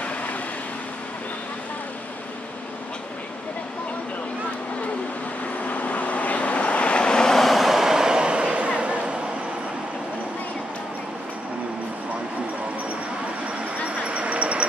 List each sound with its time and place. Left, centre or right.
5.7 s vehicle: left; by 7.3 s centre
7.3 s vehicle: centre; by 9.1 s right
14.0 s dog: right